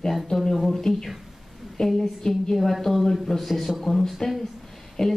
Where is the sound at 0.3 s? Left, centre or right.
Centre.